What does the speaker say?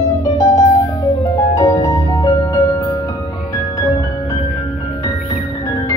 (no speech)